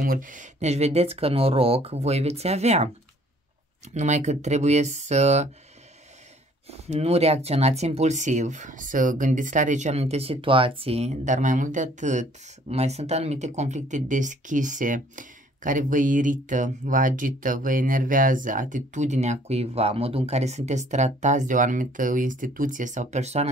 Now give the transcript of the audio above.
Deci vedeți că noroc voi veți avea. Numai că trebuie să nu reacționați impulsiv, să gândiți la rece anumite situații, dar mai mult de atât, mai sunt anumite conflicte deschise care vă irită, vă agită, vă enervează, atitudinea cuiva, modul în care sunteți tratați de o anumită instituție sau persoană.